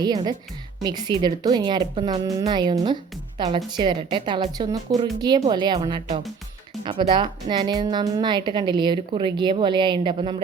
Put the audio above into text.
അങ്ങോട്ട് മിക്സ് ചെയ്തെടുത്തു. ഇനി അരപ്പ് നന്നായി ഒന്ന് തിളച്ച് വരട്ടെ. തിളച്ചൊന്ന് കുറുകിയ പോലെ ആവണം കേട്ടോ. അപ്പോൾ ദാ ഞാൻ നന്നായിട്ട് കണ്ടില്ലേ, ഒരു കുറുകിയ പോലെ ആയിട്ടുണ്ട്. അപ്പോൾ നമ്മുടെ